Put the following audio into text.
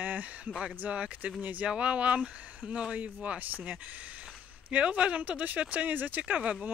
Bardzo aktywnie działałam. No i właśnie. Ja uważam to doświadczenie za ciekawe, bo